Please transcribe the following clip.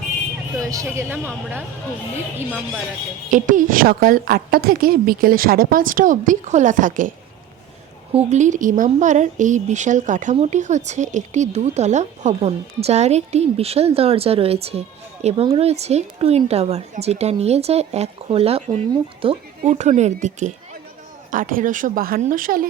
তো এসে গেলাম আমরা হুগলির ইমামবাড়াতে। এটি সকাল 8টা থেকে বিকেল 5:30 অবধি খোলা থাকে। হুগলির ইমামবাড়ার এই বিশাল কাঠামোটি হচ্ছে একটি দুতলা ভবন, যার একটি বিশাল দরজা রয়েছে এবং রয়েছে টুইন টাওয়ার, যেটা নিয়ে যায় এক খোলা উন্মুক্ত উঠোনের দিকে। 1852 সালে।